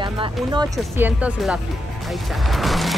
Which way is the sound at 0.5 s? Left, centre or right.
Centre.